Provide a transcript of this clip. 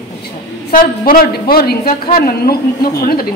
Sir, bono ringjak kha na, no khoroknwi da?